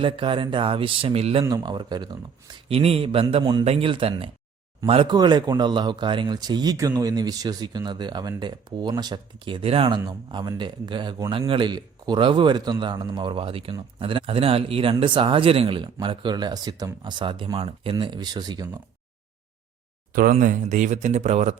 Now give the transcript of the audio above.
ഇടനിലക്കാരന്റെ ആവശ്യമില്ലെന്നും അവർ കരുതുന്നു. ഇനി ബന്ധമുണ്ടെങ്കിൽ തന്നെ മലക്കുകളെ കൊണ്ട് അള്ളാഹു കാര്യങ്ങൾ ചെയ്യിക്കുന്നു എന്ന് വിശ്വസിക്കുന്നത് അവന്റെ പൂർണ്ണ ശക്തിക്ക് എതിരാണെന്നും അവന്റെ ഗുണങ്ങളിൽ കുറവ് വരുത്തുന്നതാണെന്നും അവർ വാദിക്കുന്നു. അതിനാൽ ഈ രണ്ട് സാഹചര്യങ്ങളിലും മലക്കുകളുടെ അസ്തിത്വം അസാധ്യമാണ് എന്ന് വിശ്വസിക്കുന്നു. തുടർന്ന് ദൈവത്തിന്റെ പ്രവർത്തന